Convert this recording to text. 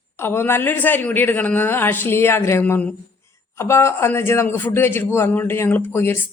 അപ്പോൾ നല്ലൊരു സാരി കൂടി എടുക്കണമെന്ന് ആഷ്ലി ആഗ്രഹം വന്നു. അപ്പോൾ എന്ന് വെച്ചാൽ നമുക്ക് ഫുഡ് കഴിച്ചിട്ട് പോകാമെന്നുകൊണ്ട് ഞങ്ങൾ പോയി ഒരു.